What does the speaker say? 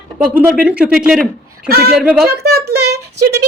Bak bunlar benim köpeklerim. Köpeklerime bak. Çok tatlı. Şurada bir